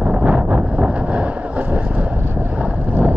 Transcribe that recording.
(no speech)